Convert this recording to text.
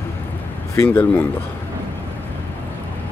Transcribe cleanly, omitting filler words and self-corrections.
Fin del mundo.